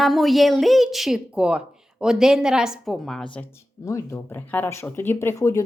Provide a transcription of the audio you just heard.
На моє личико один раз помазать. Ну й добре, хорошо. Тоді приходжу.